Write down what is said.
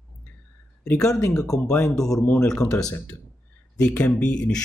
Regarding a combined hormonal contraceptive, they can be initiated.